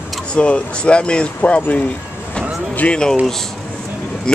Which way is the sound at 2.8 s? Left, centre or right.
Left.